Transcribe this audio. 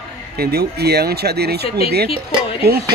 Entendeu? E é antiaderente por dentro. Com